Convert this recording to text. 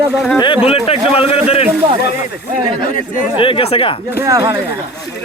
এ বুলেটটা একটু ভালো করে ধরেন। এ গেছে গা।